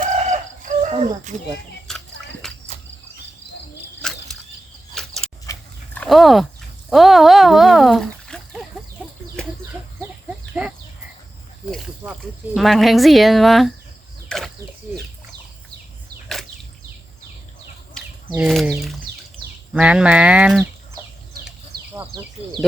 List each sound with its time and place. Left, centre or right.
0.0 s chicken: right
1.9 s a sound: centre
2.4 s cricket: centre
4.0 s a sound: centre
5.5 s dog: centre
6.9 s speech: centre
10.6 s livestock: centre
12.5 s speech: centre
14.3 s a sound: centre
18.3 s speech: centre
21.9 s speech: centre